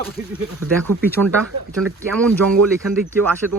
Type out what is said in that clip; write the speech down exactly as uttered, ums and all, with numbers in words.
দেখো পিছনটা, পিছনটা কেমন জঙ্গল, এখান থেকে কেউ আসে তো।